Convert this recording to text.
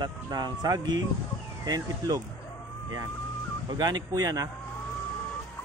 Ng saging and itlog. Ayan. Organic po yan ha.